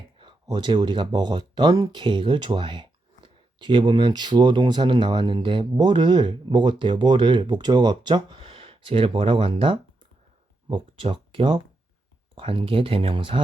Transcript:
어제 우리가 먹었던 케이크를 좋아해. 뒤에 보면 주어 동사는 나왔는데 뭐를 먹었대요. 뭐를, 목적어가 없죠? 그래서 얘를 뭐라고 한다? 목적격 관계 대명사.